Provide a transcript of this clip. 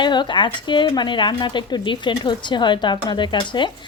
যাই হোক, আজকে মানে রান্নাটা একটু ডিফারেন্ট হচ্ছে হয়তো আপনাদের কাছে।